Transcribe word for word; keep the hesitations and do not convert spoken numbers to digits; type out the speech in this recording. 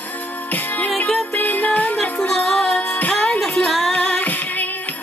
You're jumping on the floor, on the floor.